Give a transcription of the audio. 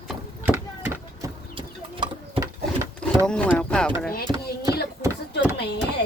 สองหน่วยเอาข้าวก็ได้ แหมทีอย่างนี้เราขูดซะจนแหม